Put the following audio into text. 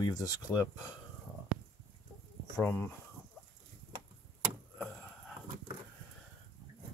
Leave this clip from.